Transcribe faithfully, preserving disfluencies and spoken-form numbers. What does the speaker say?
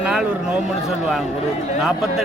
நாள் ஒரு நோம்புன்னு சொல்லுவாங்க. ஒரு நாற்பத்தெட்டு.